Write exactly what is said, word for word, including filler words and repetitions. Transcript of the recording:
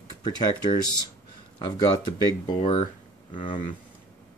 Protectors. I've got the big bore um,